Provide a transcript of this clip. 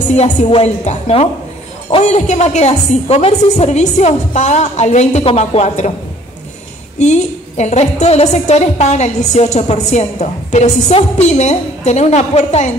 Idas y vueltas, ¿no? Hoy el esquema queda así: comercio y servicios paga al 20,4% y el resto de los sectores pagan al 18%. Pero si sos pyme, tenés una puerta de